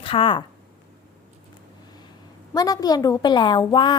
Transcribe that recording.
ค่ะ เมื่อนักเรียนรู้ไปแล้วว่า